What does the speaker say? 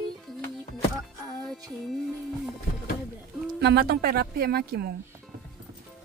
มาม่าต้องไปรับพี่เอมมากี่โมง?